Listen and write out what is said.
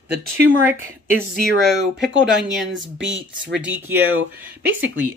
The turmeric is zero, pickled onions, beets, radicchio, basically